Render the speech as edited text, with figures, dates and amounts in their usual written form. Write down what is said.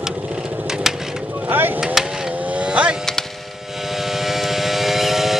Hei! Hei!